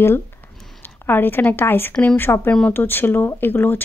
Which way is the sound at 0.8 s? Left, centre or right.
Left.